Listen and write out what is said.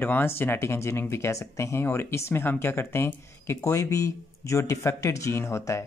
Advance genetic engineering भी कह सकते हैं। और इसमें हम क्या करते हैं कि कोई भी जो डिफेक्टेड जीन होता है।